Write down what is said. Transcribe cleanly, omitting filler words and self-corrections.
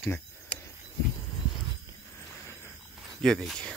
ये देखिए।